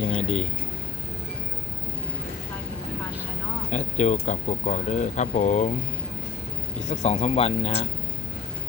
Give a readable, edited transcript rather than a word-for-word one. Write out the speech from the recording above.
ยังไงดี แอดโจกับกกอกเด้อครับผม อีกสัก2-3 วันนะฮะ